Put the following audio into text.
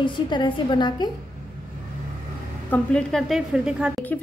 इसी तरह से बना के कंप्लीट करते हैं, फिर दिखा। देखिए।